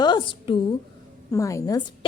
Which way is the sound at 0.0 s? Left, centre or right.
Left.